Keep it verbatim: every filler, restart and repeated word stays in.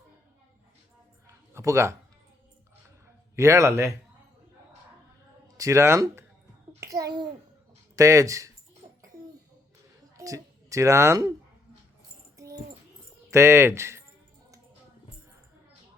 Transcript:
ಅಪ್ಪುಗ ಹೇಳಲ್ಲೇ. Chiranth Tej, ಚಿ- ಚಿರಾನ್ Tej.